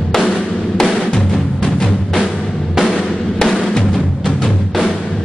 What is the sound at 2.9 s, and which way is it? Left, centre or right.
Music, centre.